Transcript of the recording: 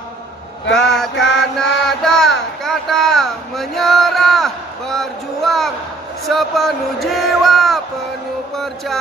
Takkan ada kata menyerah, berjuang sepenuh jiwa, penuh percaya.